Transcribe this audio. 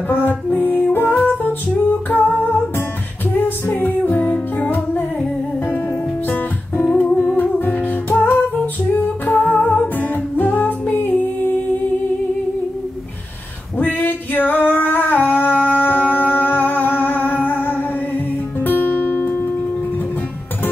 But me, why don't you come and kiss me with your lips? Ooh, why don't you come and love me with your eyes?